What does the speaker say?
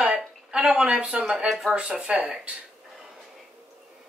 But I don't want to have some adverse effect.